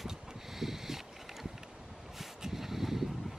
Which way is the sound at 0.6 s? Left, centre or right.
Centre.